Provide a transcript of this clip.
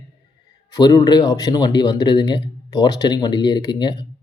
Four wheel drive ஆப்ஷனும் வண்டி வந்துடுதுங்க. Power steering வண்டியிலே இருக்குங்க.